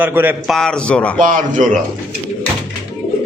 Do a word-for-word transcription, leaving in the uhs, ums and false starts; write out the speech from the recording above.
করে পার জোড়া। পার জোড়া।